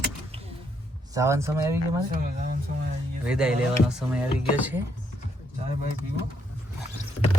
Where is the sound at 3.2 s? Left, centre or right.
Centre.